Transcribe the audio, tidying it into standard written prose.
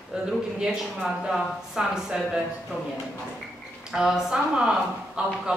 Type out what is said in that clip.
Drugim riječima da sami sebe promijenimo. Sama.